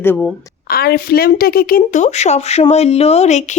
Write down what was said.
দেব। আর ফ্লেমটাকে কিন্তু সবসময় লো রেখে।